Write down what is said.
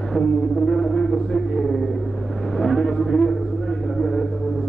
Un gran momento, sé que, al menos en mi vida personal y en la vida de esta.